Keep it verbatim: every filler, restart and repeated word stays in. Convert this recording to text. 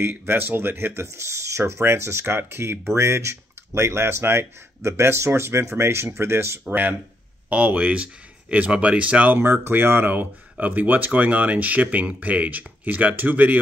Vessel that hit the Sir Francis Scott Key Bridge late last night. The best source of information for this, and always, is my buddy Sal Mercogliano of the What's Going On in Shipping page. He's got two videos.